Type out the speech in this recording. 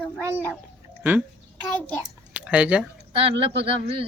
હમ, ખાઈ જા. તાન લગભગ આમ.